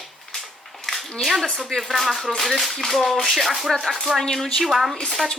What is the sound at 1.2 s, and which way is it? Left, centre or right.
Speech, centre.